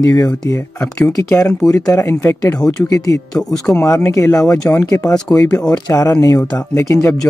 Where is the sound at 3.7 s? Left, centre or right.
Left.